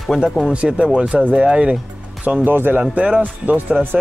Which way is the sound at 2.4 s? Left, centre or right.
Right.